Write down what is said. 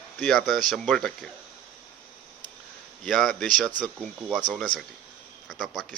ती आता 100% या देशाचं कुंकू वाचवण्यासाठी आता पाकिस्तान.